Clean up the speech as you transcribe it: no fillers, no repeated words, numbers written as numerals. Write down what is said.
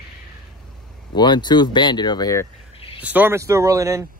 One tooth bandit over here. The storm is still rolling in.